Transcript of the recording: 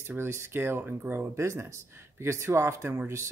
To really scale and grow a business, because too often we're just